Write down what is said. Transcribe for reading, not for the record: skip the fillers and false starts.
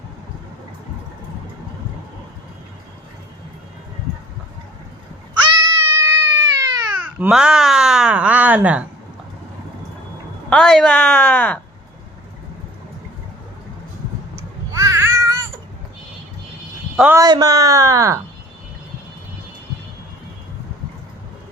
মা আনা ওই মা, ওই মা।